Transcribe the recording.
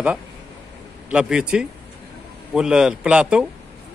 هذا la beauté ولا البلاطو.